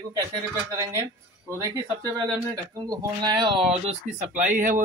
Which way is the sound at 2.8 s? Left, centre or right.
Centre.